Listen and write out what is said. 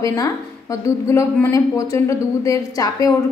না, দুধগুলো মানে প্রচণ্ড দুধের চাপে ওর।